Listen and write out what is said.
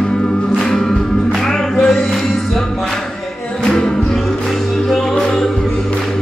I raise up my hand, you please join me.